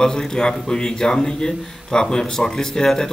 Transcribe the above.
तो यहाँ पे कोई भी एग्जाम नहीं है, तो आपको यहाँ पे शॉर्टलिस्ट किया जाता है। तो।